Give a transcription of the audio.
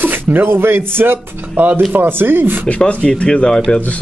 Numéro 27 en défensive. Je pense qu'il est triste d'avoir perdu.